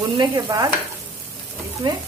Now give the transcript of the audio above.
भूनने के बाद इसमें।